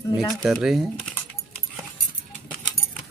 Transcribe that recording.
Mix कर रहे हैं।